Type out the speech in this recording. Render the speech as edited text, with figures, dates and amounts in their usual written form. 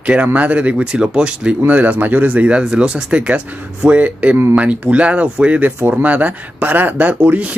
Que era madre de Huitzilopochtli, una de las mayores deidades de los aztecas, fue manipulada o fue deformada para dar origen